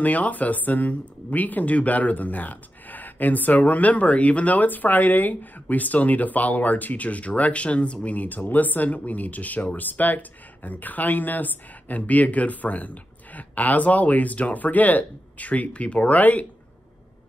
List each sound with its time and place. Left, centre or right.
0.0 s speech: left